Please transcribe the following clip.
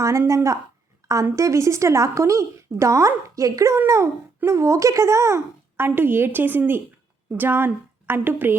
ఆనందంగా. అంతే విశిష్ట లాక్కొని, డాన్ ఎక్కడ ఉన్నావు, నువ్వు ఓకే కదా అంటూ ఏడ్చేసింది. జాన్ అంటూ.